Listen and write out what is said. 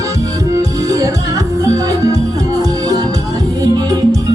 ที่รักไป บ้านไหน